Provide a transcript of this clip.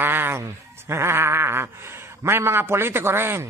May mga politiko rin.